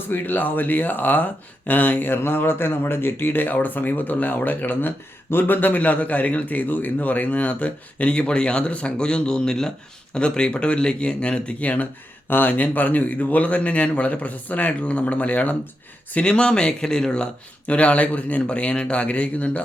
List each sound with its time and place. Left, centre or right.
0.1 s speech: left
16.1 s speech: centre